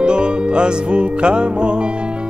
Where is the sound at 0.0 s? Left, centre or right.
Right.